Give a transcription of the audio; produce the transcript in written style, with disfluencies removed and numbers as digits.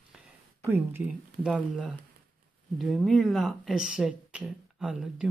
Quindi dal 2007 al